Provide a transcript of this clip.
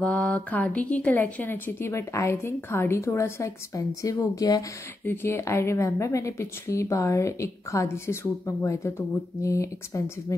खादी की कलेक्शन अच्छी थी, but I think khadi थोड़ा सा एक्सपेंसिव हो गया है, क्योंकि I remember मैंने पिछली बार एक खादी से सूट मंगवाया था तो वो इतने एक्सपेंसिव में।